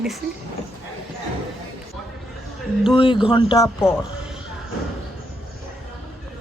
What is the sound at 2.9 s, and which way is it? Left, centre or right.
Speech, centre.